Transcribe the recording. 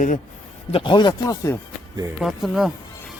근데 거의 다 뚫었어요. 네. 하여튼간.